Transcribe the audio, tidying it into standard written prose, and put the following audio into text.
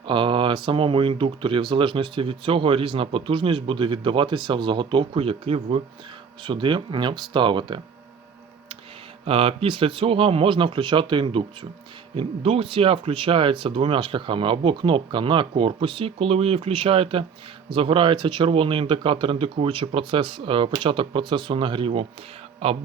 Самому індукторі. В залежності від цього різна потужність буде віддаватися в заготовку, яку ви сюди вставите. Після цього можна включати індукцію. Індукція включається двома шляхами: або кнопка на корпусі, коли ви її включаєте, загорається червоний індикатор, індикуючи початок процесу нагріву.